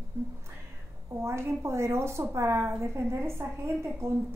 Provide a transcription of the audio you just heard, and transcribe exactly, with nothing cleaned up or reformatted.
O alguien poderoso para defender a esa gente con